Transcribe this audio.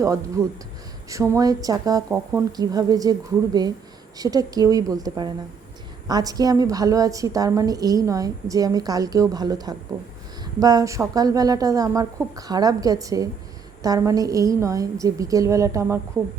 অদ্ভুত, সময়ের চাকা কখন কীভাবে যে ঘুরবে সেটা কেউই বলতে পারে না। আজকে আমি ভালো আছি তার মানে এই নয় যে আমি কালকেও ভালো থাকবো, বা সকালবেলাটা আমার খুব খারাপ গেছে তার মানে এই নয় যে বিকেলবেলাটা আমার খুব।